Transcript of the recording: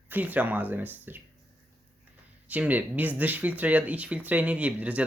Filtre malzemesidir. Şimdi biz dış filtre ya da iç filtreye ne diyebiliriz? Ya